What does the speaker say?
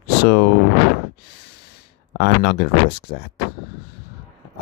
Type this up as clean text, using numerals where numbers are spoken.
So I'm not going to risk that.